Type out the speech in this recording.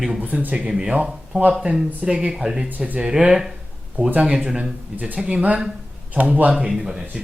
그리고 무슨 책임이요? 통합된 쓰레기 관리 체제를 보장해주는 이제 책임은 정부한테 있는 거잖아요.